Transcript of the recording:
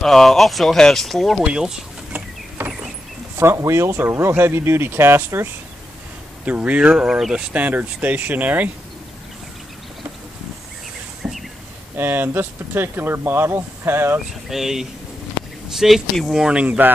Also has four wheels. Front wheels are real heavy duty casters. The rear are the standard stationary. And this particular model has a safety warning valve.